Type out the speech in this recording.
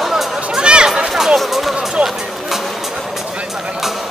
10초.